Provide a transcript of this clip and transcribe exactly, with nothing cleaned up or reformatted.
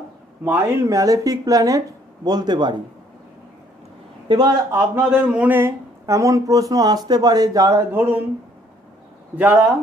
Mild malefic planet বলতে পারি। এবার আপনাদের মনে এমন প্রশ্ন আসতে পারে, যারা ধরুন যারা।